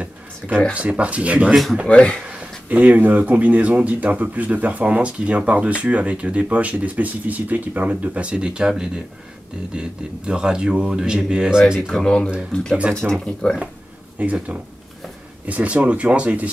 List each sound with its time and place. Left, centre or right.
0.4 s speech: centre
0.7 s speech: right
1.5 s speech: centre
1.9 s speech: centre
2.2 s speech: right
11.9 s speech: centre
14.1 s speech: right